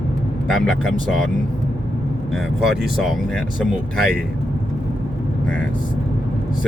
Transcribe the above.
ตามหลักคำสอน ข้อที่2เนี่ยสมุทัย